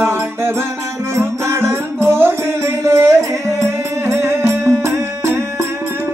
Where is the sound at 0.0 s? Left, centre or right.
Right.